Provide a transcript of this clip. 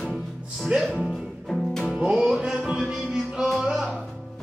Släpp på ännu i mitt öra.